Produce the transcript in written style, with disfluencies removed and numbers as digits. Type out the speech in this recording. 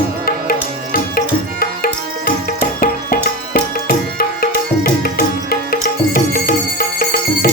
(no speech)